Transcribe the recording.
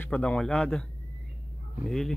Para dar uma olhada nele.